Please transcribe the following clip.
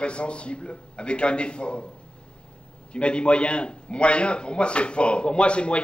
Très sensible, avec un effort. Tu m'as dit moyen. Moyen, pour moi, c'est fort. Pour moi, c'est moyen.